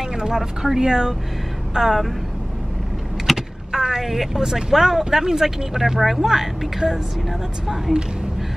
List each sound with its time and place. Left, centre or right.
0.0 s speech: centre
3.3 s vehicle: centre
4.4 s speech: centre